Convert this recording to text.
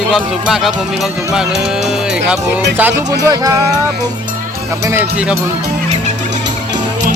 มีความสุขมากครับผมมีความสุขมากเลยครับผมสาธุบุญด้วยครับผมกับแม่แม่ FC ครับผม